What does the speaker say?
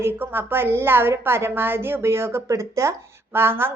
അപ്പോൾ എല്ലാവരും പരമാവധി ഉപയോഗപ്പെടുത്തുക. വാങ്ങാൻ.